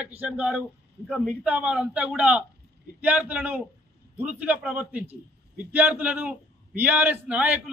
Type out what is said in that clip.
కిషన్ గారు ఇంకా మిగతా వారంతా కూడా విద్యార్థులను దురుసుగా ప్రవర్తించి విద్యార్థులను బీఆర్ఎస్ నాయకులు.